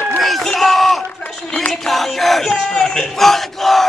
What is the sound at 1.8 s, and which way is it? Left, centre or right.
A man's voice, centre.